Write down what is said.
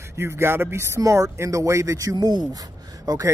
You've got to be smart in the way that you move. Okay.